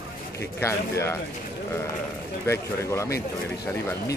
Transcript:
Che cambia il vecchio regolamento che risaliva al